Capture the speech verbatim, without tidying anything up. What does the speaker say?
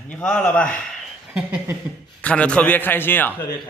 你好，老板。看着特别开心啊！特别开。